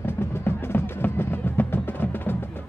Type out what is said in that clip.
(no speech)